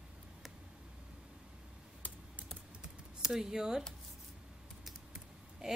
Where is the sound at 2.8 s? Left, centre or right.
Centre.